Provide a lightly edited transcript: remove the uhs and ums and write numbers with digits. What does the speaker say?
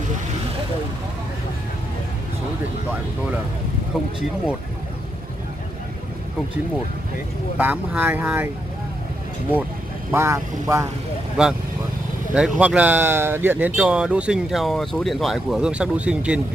Số điện thoại của tôi là 091 091 822 1303. Vâng. Đấy, hoặc là điện đến cho Đỗ Sinh theo số điện thoại của Hương Sắc Đỗ Sinh trên.